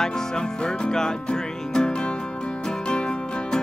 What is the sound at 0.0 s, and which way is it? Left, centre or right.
Music, left.